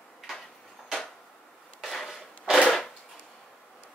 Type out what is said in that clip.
(no speech)